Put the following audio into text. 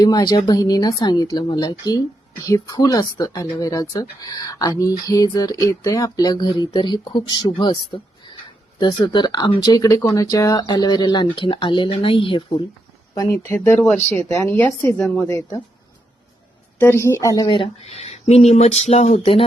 माझ्या बहिणीनं सांगितलं मला की हे फूल असतं ॲलोवेराचं आणि हे जर येतंय आपल्या घरी तर हे खूप शुभ असतं. तसं तर आमच्या इकडे कोणाच्या ॲलोवेराला आणखीन आलेलं नाही हे फूल, पण इथे दरवर्षी येतं आणि याच सीझनमध्ये येतं. तर ही ॲलोवेरा मी निमचला होते ना.